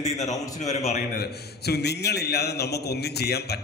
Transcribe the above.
ചെയ്യുന്ന റൗണ്ട്സിന് വരെ പറയുന്നത്. സോ നിങ്ങളില്ലാതെ നമുക്കൊന്നും ചെയ്യാൻ പറ്റില്ല.